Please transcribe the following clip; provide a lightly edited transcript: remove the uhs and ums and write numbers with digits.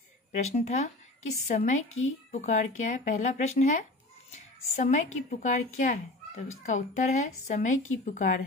प्रश्न था कि समय की पुकार क्या है। पहला प्रश्न है, समय की पुकार क्या है? तो उसका उत्तर है, समय की पुकार।